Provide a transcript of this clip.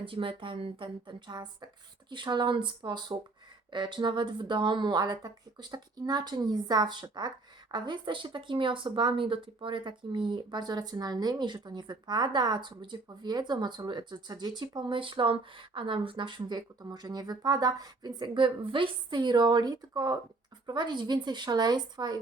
Spędzimy ten czas tak, w taki szalony sposób, czy nawet w domu, ale tak jakoś tak inaczej niż zawsze, tak? A Wy jesteście takimi osobami do tej pory takimi bardzo racjonalnymi, że to nie wypada, a co ludzie powiedzą, a co dzieci pomyślą, a nam już w naszym wieku to może nie wypada, więc jakby wyjść z tej roli, tylko wprowadzić więcej szaleństwa i